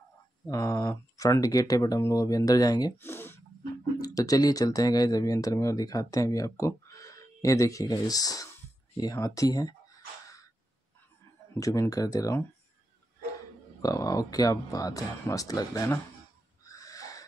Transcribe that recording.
Front gate है, but हम लोग अभी अंदर जाएंगे। तो चलिए चलते हैं गाइस अभी अंदर में और दिखाते हैं अभी आपको। ये देखिए गाइस, ये हाथी है, जूम इन कर दे रहा हूँ। वाह क्या बात है, मस्त लग रहा है ना।